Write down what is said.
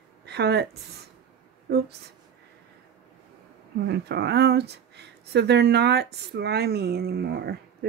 Pellets. Oops. One fell out. So they're not slimy anymore.